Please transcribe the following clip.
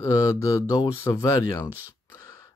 those variants.